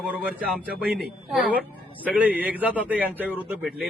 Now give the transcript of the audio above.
बरोबरच्या आमच्या बहिणी, बरोबर, सगळे एकजात आता यांच्या विरुद्ध भेटले.